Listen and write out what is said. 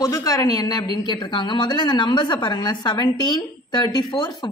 பொது காரணி என்ன அப்படின்னு கேட்டிருக்காங்க. முதல்ல இந்த நம்பர்ஸை பாருங்களேன். 17, 34,